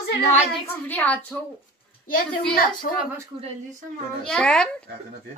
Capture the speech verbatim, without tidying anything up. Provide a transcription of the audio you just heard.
Nej, det er kun fordi, jeg har to. Ja, det er hundrede og to. Skraber sgu da lige så meget. Ja. Gør den? Ja, den er virkelig.